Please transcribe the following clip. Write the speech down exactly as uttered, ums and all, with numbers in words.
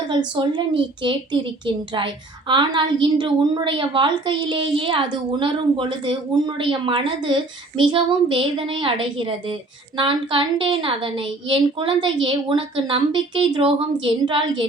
சொல்ல நீ கேட்டிருக்கின்றாய். ஆனால் இன்று உன்னுடைய வாழ்க்கையிலேயே அது உணரும் பொழுது உன்னுடைய மனது மிகவும் வேதனை அடைகிறது. நான் கண்டேன் அதனை. என் குழந்தையே, உனக்கு நம்பிக்கை துரோகம் என்றால்.